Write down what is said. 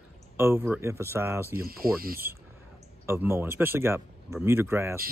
overemphasize the importance of mowing, especially got Bermuda grass.